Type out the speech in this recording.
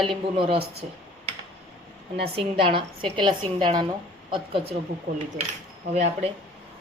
લીંબુનો રસ છે અને આ સિંગદાણા, શેકેલા સિંગદાણાનો અધકચરો ભૂકો લીધો છે. હવે આપણે